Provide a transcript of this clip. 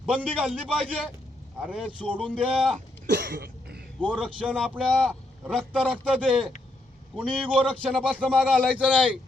बंदी घातली पाहिजे. अरे सोडून द्या, गोरक्षण आपल्या रक्त रक्त दे, कुणी गोरक्षणापासून मागं हलायचं नाही.